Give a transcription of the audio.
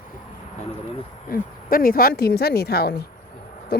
เอานี่ก็ได้เนาะ ต้นนี้ถอนถิ่มซะนี่เฒ่านี่ ตัว